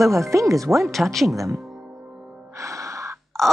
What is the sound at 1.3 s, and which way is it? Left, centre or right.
Speech, right.